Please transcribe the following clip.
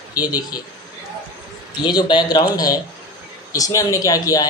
ये देखिए, ये जो बैकग्राउंड है इसमें हमने क्या किया।